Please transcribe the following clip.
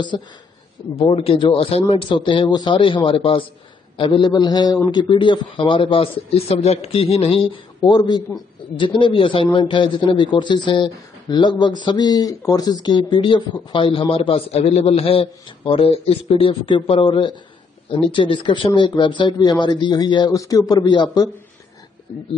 Board के जो assignments होते हैं वो सारे हमारे पास अवेलेबल हैं। उनकी पीडीएफ हमारे पास इस सब्जेक्ट की ही नहीं और भी जितने भी असाइनमेंट हैं, जितने भी कोर्सेज हैं, लगभग सभी कोर्सेज की पीडीएफ फाइल हमारे पास अवेलेबल है। और इस पीडीएफ के ऊपर और नीचे डिस्क्रिप्शन में एक वेबसाइट भी हमारी दी हुई है, उसके ऊपर भी आप।